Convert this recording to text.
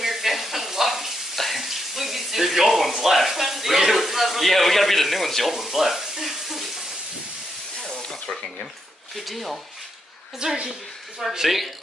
Weird guy unlock. We be The old one's left. The old one's left. Yeah, we got to be the new ones. The old one's left. Oh. It's working again. Good deal. It's working. It's working. See?